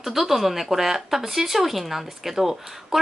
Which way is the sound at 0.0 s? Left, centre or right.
Centre.